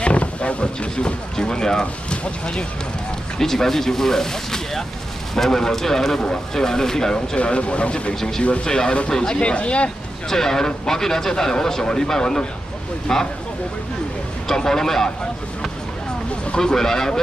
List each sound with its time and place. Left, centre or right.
0.0 s a sound: left
1.3 s speech: centre
3.3 s speech: centre
7.3 s speech: left
8.1 s speech: centre
8.4 s speech: left
9.1 s speech: centre
9.4 s speech: left
10.3 s speech: centre
14.5 s speech: centre
16.5 s speech: centre